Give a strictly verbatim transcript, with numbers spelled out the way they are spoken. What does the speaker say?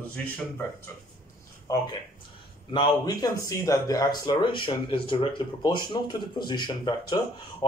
Position vector. Okay. Now we can see that the acceleration is directly proportional to the position vector.